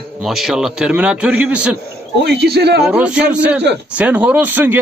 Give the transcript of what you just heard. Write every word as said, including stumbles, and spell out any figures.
Maşallah Terminator gibisin. O ikisinin adını Horozsun sen. Terminator. Sen horozsun.